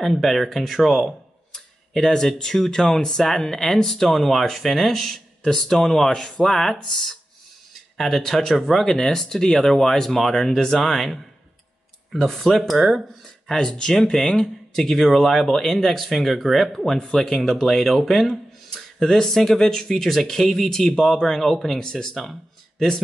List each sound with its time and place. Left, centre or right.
0.0 s speech: centre
1.5 s speech: centre
13.5 s speech: centre